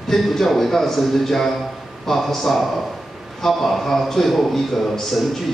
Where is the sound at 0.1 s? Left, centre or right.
Centre.